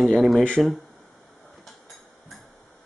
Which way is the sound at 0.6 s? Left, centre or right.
Centre.